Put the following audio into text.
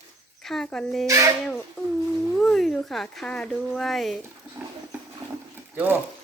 ค่าก่อนเร็วอุ้ยดูค่ะค่าด้วย โจ.